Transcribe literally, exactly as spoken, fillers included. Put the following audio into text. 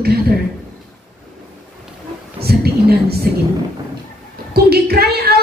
Together sa tiilan sa Ginoo. Kung gi-cry out.